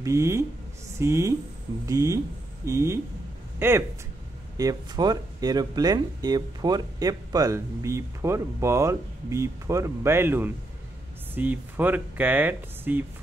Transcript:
B C D E F. F for aeroplane, A for apple, B for ball, B for balloon, C for cat, C.